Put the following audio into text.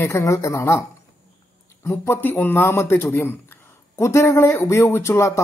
മേഘങ്ങൾ എന്നാണ്. 31-ാമത്തെ ചോദ്യം, കുതിരകളെ ഉപയോഗിച്ചുള്ള